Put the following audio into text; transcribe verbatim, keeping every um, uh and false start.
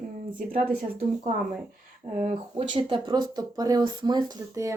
зібратися з думками, хочете просто переосмислити.